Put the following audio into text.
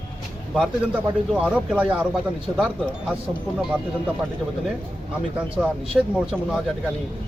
Bharatiya Janata party जो आरोप केला, या आरोपाचा निषेधार्थ आज संपूर्ण भारतीय जनता पार्टीच्या वतीने आम्ही त्यांचा निषेध मोर्चा म्हणून आज या ठिकाणी.